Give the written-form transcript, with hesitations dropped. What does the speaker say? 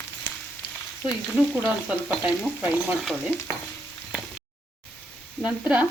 So ಇದನ್ನು ಕೂಡ ಒಂದು ಸ್ವಲ್ಪ ಟೈಮು ಫ್ರೈ ಮಾಡ್ಕೊಳ್ಳಿ. ನಂತರ.